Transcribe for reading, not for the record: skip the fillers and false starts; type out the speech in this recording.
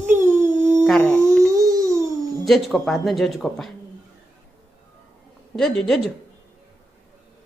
Correct. ಜಜ್ಕೊಪ್ಪ, ಅದನ್ನ ಜಜ್ಕೊಪ್ಪ, ಜಜ್ಜು ಜಜ್ಜು.